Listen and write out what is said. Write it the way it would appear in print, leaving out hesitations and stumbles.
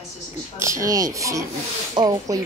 You can't see, you ugly.